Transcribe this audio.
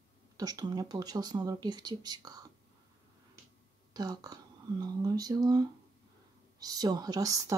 То, что у меня получилось на других типсиках. Так, много взяла. Все, расставила.